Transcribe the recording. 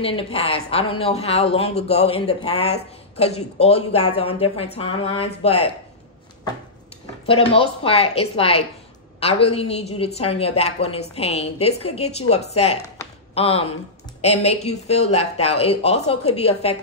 In the past. I don't know how long ago in the past, because all you guys are on different timelines, but for the most part, it's like, I really need you to turn your back on this pain. This could get you upset and make you feel left out. It also could be affecting